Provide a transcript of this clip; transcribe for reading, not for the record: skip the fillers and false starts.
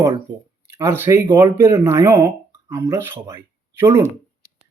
গল্প, আর সেই গল্পের নায়ক আমরা সবাই। চলুন।